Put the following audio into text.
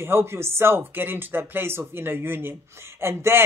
Help yourself get into that place of inner union. And then